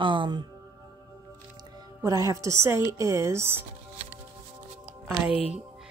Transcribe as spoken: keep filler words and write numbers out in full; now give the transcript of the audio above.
Um, what I have to say is I